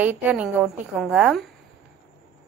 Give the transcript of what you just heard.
லைட்டாக நீங்கள் ஒட்டிக்கோங்க.